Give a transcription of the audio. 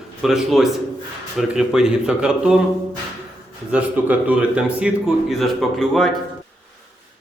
Пришлось прикріпити гіпсокартон, заштукатурити там сітку і зашпаклювати.